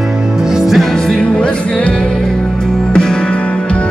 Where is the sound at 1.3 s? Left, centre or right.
Centre.